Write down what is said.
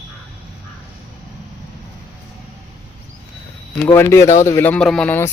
உங்கள் வண்டி ஏதாவது விளம்பரம் பண்ணணும்,